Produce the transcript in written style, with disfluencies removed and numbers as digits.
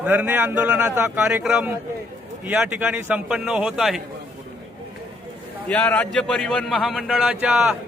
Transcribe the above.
धरणे आंदोलनाचा कार्यक्रम या ठिकाणी संपन्न होत आहे. या राज्य परिवहन महामंडळाच्या.